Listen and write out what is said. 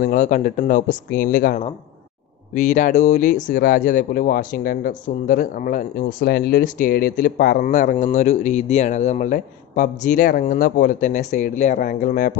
നിങ്ങൾ കണ്ടിട്ടുണ്ടാവും, ഇപ്പോൾ സ്ക്രീനിൽ കാണാം. വിരാട് കോഹ്ലി, സിറാജ്, അതേപോലെ വാഷിങ്ടൺ സുന്ദർ നമ്മളെ ന്യൂസിലാൻഡിലൊരു സ്റ്റേഡിയത്തിൽ പറന്നിറങ്ങുന്നൊരു രീതിയാണ്. അത് നമ്മളുടെ പബ്ജിയിൽ ഇറങ്ങുന്ന പോലെ തന്നെ സൈഡിൽ എറാങ്കൽ മാപ്പ്.